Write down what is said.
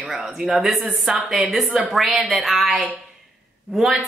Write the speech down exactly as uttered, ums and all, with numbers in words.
Rose. You know, this is something, this is a brand that I want.